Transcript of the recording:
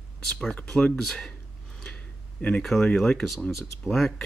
Spark plugs, any color you like as long as it's black.